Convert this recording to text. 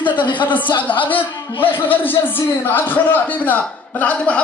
في خاطر السي عبد الحميد، الله يخلف الرجال الزينين من عند خونا وحبيبنا من عند محمد.